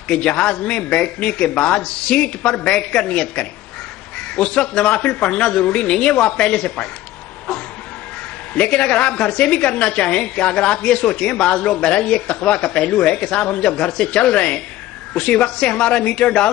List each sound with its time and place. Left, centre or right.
0.1 s a man's voice: centre
8.5 s a woman's voice: centre